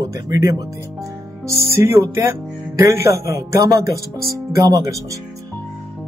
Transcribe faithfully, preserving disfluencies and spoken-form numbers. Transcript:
होते हैं, मीडियम होते हैं। सी होते हैं delta gamma customers, gamma customers.